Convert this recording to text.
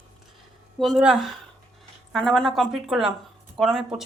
বন্ধুরা, রান্নাবান্না কমপ্লিট করলাম। গরমে প্রচুর।